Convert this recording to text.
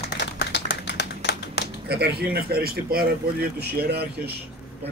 Καταρχήν ευχαριστεί πάρα πολύ τους ιεράρχες.